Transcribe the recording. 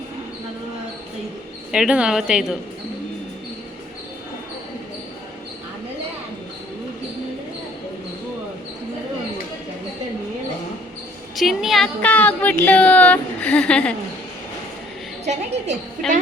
2:45. ಆಮೇಲೆ ಅದು ಹೋಗಿದ್ಮೇಲೆ ಮಗು ಮೇಲೆ ಒಂದು ಗಂಟೆ ಮೇಲೆ. ಚಿನ್ನಿ ಅಕ್ಕ ಆಗ್ಬಿಟ್ಲು. ಚೆನ್ನಾಗಿದೆ.